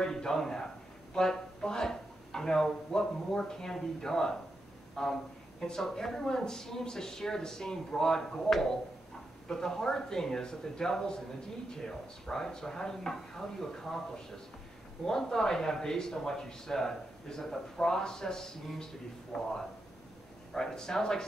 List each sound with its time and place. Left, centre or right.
0.0 s speech: centre
15.0 s speech: centre
20.5 s speech: centre